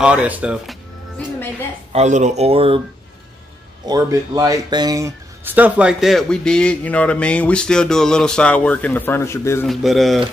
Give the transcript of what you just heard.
All that stuff. We even made that. Our little orbit light thing. Stuff like that we did, you know what I mean? We still do a little side work in the furniture business, but